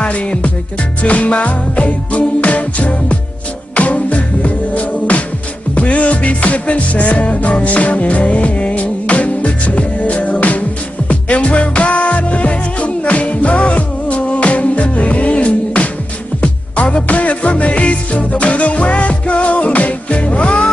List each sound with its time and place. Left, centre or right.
0.0 s music: left